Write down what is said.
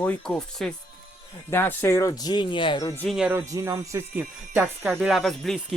Wujków, wszystkich. Naszej rodzinie, rodzinie, rodzinom wszystkim. Tak skarbie dla was bliskich.